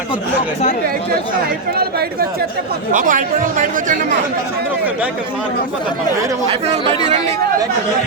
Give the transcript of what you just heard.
బాబు, అయిపోయిన వాళ్ళు బయటకు వచ్చేయండి అమ్మా. అయిపోయిన వాళ్ళు బయటికి రండి.